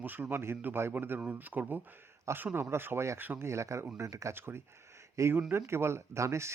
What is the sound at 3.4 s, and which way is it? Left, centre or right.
Speech, right.